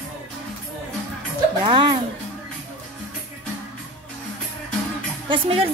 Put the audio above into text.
Yan. Tapos Miguel.